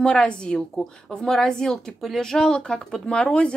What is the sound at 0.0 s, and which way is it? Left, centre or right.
Speech, left.